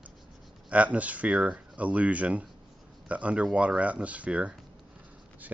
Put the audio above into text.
atmosphere illusion, the underwater atmosphere. See